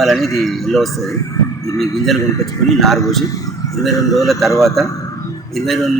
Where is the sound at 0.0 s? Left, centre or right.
Centre.